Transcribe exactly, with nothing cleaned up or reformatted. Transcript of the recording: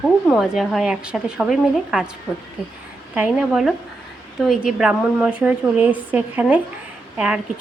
খুব মজা হয় একসাথে সবাই মিলে কাজ করতে, তাই না বলো? তো এই যে ব্রাহ্মণ মশাই চলে এসছে এখানে, আর কিছু।